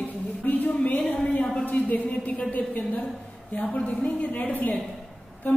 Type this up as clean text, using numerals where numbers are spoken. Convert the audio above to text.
देखेंगे। अभी जो मेन हमें यहाँ पर चीज देखनी है टिकर टेप के अंदर, यहाँ पर देखनी है कि रेड फ्लैग का।